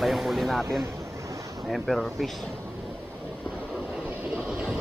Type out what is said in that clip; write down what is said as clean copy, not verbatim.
Yung huli natin, Emperor fish.